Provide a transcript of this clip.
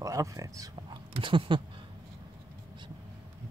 Outfits. Wow.